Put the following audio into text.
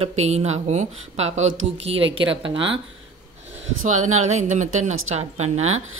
Pain ஆகும் பாப்பாவை தூக்கி வைக்கிறப்பெல்லாம். ஸோ அதனால தான் இந்த மெத்தட் நான் ஸ்டார்ட் பண்ணேன்.